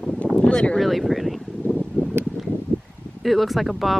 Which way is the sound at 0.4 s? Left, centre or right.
Left.